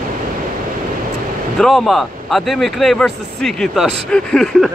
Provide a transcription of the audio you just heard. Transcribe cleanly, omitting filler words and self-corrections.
Drama, Ademi Knej vs Sigi tash.